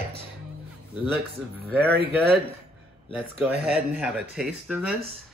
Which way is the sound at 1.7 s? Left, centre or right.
Centre.